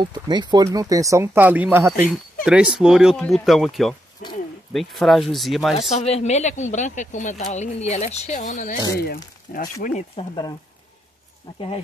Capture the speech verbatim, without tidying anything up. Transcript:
Nem folha não tem, só um talinho, mas já tem três flores e outro botão aqui, ó. Bem frágilzinha, mas... Essa vermelha com branca, como tá linda, e ela é cheiona, né? É. Eu acho bonita essas brancas. Aqui a